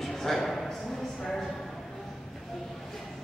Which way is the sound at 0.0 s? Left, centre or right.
Centre.